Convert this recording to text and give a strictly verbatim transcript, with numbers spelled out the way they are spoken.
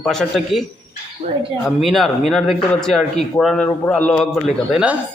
পাশেরটা কি? আর মিনার, মিনার দেখতে পাচ্ছি। আর কি কোরআনের উপর আল্লাহ আকবার লেখা, তাই না?